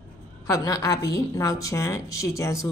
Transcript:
ဟုတ်ပြီနော်။အပြီးနောက်ခြမ်းရှေ့ခြမ်းဆို။